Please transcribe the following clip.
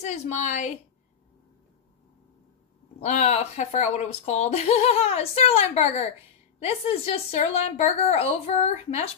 This is my, I forgot what it was called. Sirloin burger. This is just sirloin burger over mashed